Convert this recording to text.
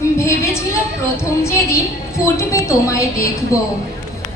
ভেবেছিলাম প্রথম যেদিন ফুটবে তোমায় দেখব।